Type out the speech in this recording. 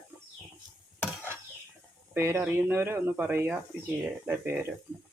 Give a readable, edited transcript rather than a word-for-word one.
പേരറിയുന്നവർ ഒന്ന് പറയുക ഈ ചീരയുടെ പേര്.